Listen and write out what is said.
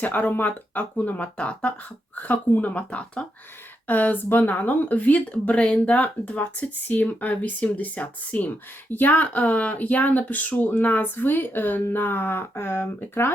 Аромат Акуна Матата, Хакуна Матата з бананом від бренда 2787. Я напишу назви на екрані.